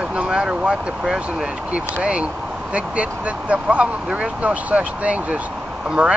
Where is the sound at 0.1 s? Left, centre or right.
Centre.